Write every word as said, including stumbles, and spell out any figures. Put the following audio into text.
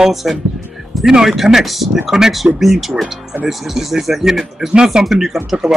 And you know, it connects. It connects your being to it, and it's, it's, it's a healing thing. It's not something you can talk about.